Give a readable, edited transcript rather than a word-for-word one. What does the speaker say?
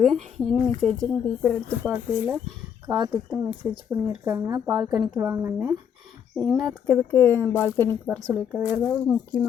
என்ன மெசேஜுன்னு தீபா எடுத்து பார்க்கையில கார்த்திக் தான் மெசேஜ் பண்ணியிருக்காங்க, பால்கனிக்கு வாங்கன்னு. என்னத்துக்கு எதுக்கு பால்கனிக்கு வர சொல்லியிருக்காரு? ஏதாவது முக்கியமான.